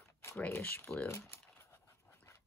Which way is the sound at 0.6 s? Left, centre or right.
Left.